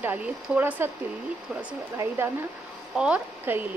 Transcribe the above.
डालिए थोड़ा सा तिल्ली, थोड़ा सा राई दाना और करी।